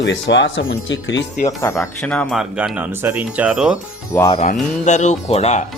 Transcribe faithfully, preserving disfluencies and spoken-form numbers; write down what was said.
విశ్వాసముంచి క్రీస్తు యొక్క రక్షణ మార్గాన్ని అనుసరించారో వారందరూ కూడా.